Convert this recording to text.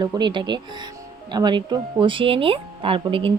করে এটাকে আবার একটু কষিয়ে নিয়ে তারপরে কিন্তু।